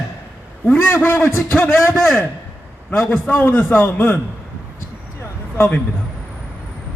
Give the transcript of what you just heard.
우리의 구역을 지켜내야 돼! 라고 싸우는 싸움은 쉽지 않은 싸움입니다.